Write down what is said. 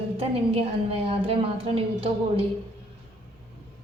ನಿಮಗೆ ಅನ್ವಯ ಆದರೆ ಮಾತ್ರ ನೀವು ತಗೊಳ್ಳಿ.